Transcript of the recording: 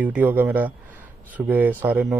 Duty होगा मेरा सुबह 9:30।